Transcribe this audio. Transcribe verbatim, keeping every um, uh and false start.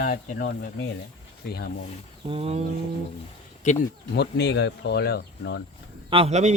จะนอนแบบนี้แหละสี่ห้าโมง อ๋อ หกโมงกินหมดนี่ก็พอแล้วนอน อ้าวแล้วไม่